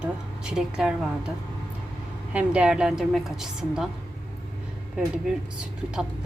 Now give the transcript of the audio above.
Çilekler vardı. Hem değerlendirmek açısından böyle bir sütlü tatlı.